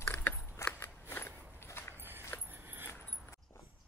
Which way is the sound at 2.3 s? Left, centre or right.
Left.